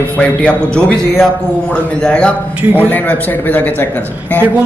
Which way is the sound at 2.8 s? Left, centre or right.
Left.